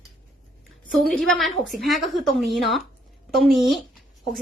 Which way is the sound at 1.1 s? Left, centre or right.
Centre.